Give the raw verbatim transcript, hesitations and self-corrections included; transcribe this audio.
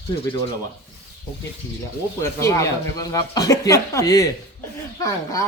ซื้อไปโดนแล้ววะ หกเจ็ดปีแล้ว โอ้เปิดสภาพให้เบิ่งครับเจ็ดปี ห่างค้า